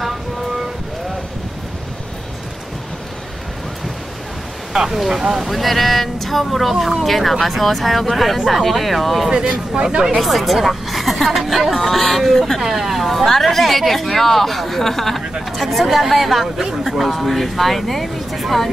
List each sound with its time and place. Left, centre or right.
4.7 s a woman's voice: centre
16.5 s a woman's voice: centre